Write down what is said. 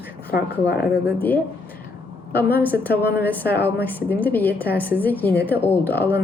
farkı var arada diye. Ama mesela tavanı vesaire almak istediğimde bir yetersizlik yine de oldu. Alan